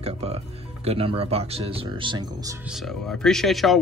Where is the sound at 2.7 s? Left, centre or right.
Centre.